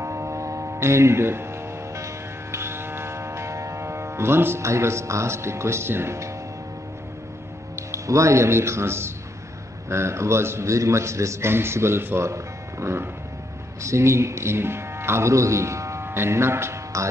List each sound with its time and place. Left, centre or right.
0.0 s music: right
7.9 s a man's voice: right